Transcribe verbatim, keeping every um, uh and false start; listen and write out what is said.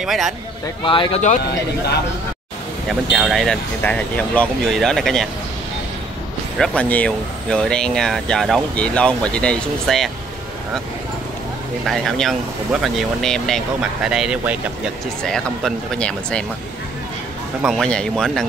Mấy đỉnh tuyệt vời cô chú. Dạ, mình chào đại đình. Hiện tại thì chị Hồng Loan cũng vừa đến này cả nhà. Rất là nhiều người đang chờ đón chị Loan và chị Ni xuống xe. Đó. Hiện tại Hạo Nhân cùng rất là nhiều anh em đang có mặt tại đây để quay cập nhật chia sẻ thông tin cho cả nhà mình xem. Rất mong cả nhà yêu mến đăng.